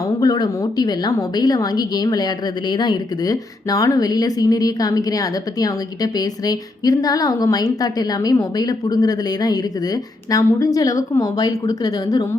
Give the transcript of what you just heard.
அவங்களோட மோட்டிவ் எல்லாம் மொபைலை வாங்கி கேம் விளையாடுறதுலே தான் இருக்குது. நானும் வெளியில் சீனரியை காமிக்கிறேன், அதை பற்றி அவங்கக்கிட்ட பேசுகிறேன். இருந்தாலும் அவங்க மைண்ட் தாட் எல்லாமே மொபைலை பிடுங்குறதுலே தான் இருக்குது. நான் முடிஞ்ச அளவுக்கு மொபைல் கொடுக்குறத வந்து ரொம்ப.